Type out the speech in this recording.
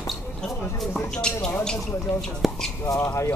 我是教练，马上就出来教学。对啊，还有。